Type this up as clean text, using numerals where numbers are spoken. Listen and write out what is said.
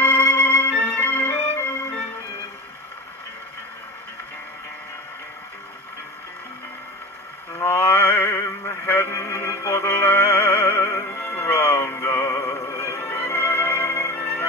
I'm heading for the last roundup.